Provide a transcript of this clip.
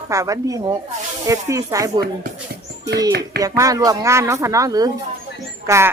ค่ะวันที่6 FC สายบุญ ที่อยากมาร่วมงานเนาะค่ะเนาะหรือกะ